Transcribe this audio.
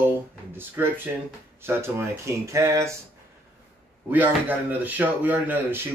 In the description. Shout out to my King Cass. We already got another show. We already know the shoe.